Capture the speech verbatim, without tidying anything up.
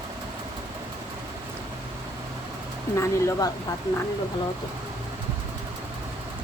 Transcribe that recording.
না নিলেও ভাত না নিলেও ভালো হতো।